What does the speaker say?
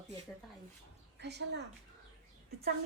येतात आई. कशाला? ती चांगली.